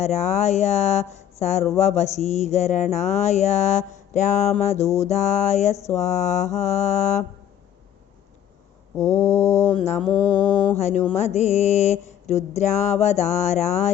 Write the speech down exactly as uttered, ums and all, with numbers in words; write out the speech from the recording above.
രായ സർവവശീകരണായ രാമദൂതായ സ്വാഹ. ഓം നമോ ഹനുമതേ രുദ്രാവതാരായ.